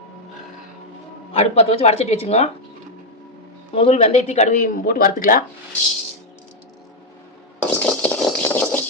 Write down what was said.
அடுப்பு பற்ற வச்சு வடச்சட்டி வச்சுங்க. முதல் வெந்தயத்தை கடுவையும் போட்டு வறுத்துக்கலாம்.